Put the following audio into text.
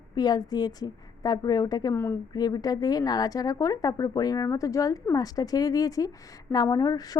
পেঁয়াজ দিয়েছি। তারপরে ওটাকে গ্রেভিটা দিয়ে নাড়াচাড়া করে তারপরে পরিমাণ মতো জল দিয়ে মাছটা ছেড়ে দিয়েছি। নামানোর।